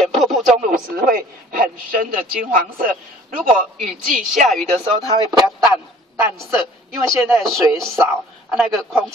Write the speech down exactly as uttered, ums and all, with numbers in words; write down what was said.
瀑布钟乳石会很深的金黄色，如果雨季下雨的时候，它会比较淡淡色，因为现在水少，啊，那个空。